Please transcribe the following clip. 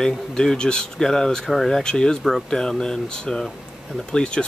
Dude just got out of his car. It actually is broke down then, so, and the police just